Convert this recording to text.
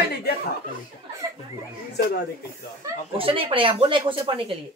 नहीं देखा। क्वेश्चन नहीं पड़ेगा, बोल रहे क्वेश्चन पढ़ने के लिए।